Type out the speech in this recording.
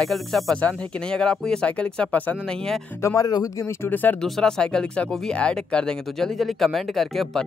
Cycle rickshaw पसंद है कि नहीं। अगर आपको ये साइकिल रिक्शा पसंद नहीं है तो हमारे रोहित gaming studio sir दूसरा साइकिल रिक्शा को भी ऐड कर देंगे। तो जल्दी जल्दी कमेंट करके।